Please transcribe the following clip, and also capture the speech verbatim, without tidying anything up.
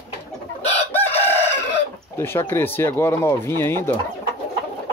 Deixar crescer agora, novinha ainda, ó.